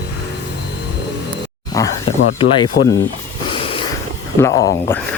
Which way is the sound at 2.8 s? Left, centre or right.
Left.